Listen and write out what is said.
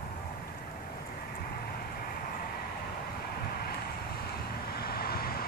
(no speech)